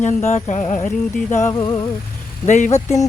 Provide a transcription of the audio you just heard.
എന്താ കരുതിതാവോ ദൈവത്തിന്റെ.